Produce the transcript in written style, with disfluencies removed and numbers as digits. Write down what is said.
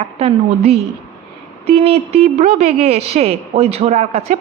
একটা নদী। তিনি তীব্র বেগে এসে ওই ঝোড়ার কাছে।